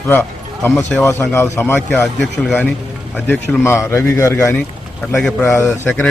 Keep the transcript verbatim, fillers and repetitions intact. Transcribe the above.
కమ్మ సేవా సంఘాల సమాఖ్య అధ్యక్షులు కానీ, అధ్యక్షులు మా రవి గారు కానీ, అట్లాగే సెక్రటరీ.